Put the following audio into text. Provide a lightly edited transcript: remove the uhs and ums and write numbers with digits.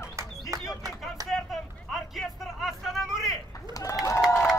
С дебютным концертом оркестр Астана Нуры!